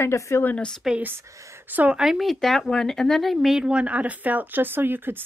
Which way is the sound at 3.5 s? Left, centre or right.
Centre.